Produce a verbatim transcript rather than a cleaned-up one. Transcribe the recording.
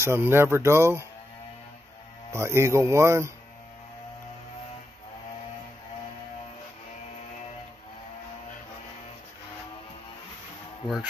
Some Never Dull by Eagle One. Works.